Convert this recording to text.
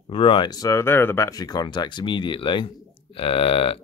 Right, so there are the battery contacts immediately.